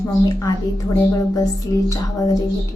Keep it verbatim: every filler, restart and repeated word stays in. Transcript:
Mummy आली, थोड्या वेळ बसली, चहा वगैरे घेतला.